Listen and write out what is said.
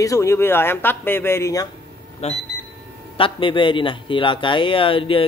Ví dụ như bây giờ em tắt PV đi nhá. Đây, tắt PV đi này thì là cái.